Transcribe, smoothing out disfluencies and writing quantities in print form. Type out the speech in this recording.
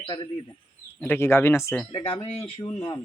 দিয়ে দেন। এটা কি গাভিন আছে? এটা গাভী শূন্য আমি।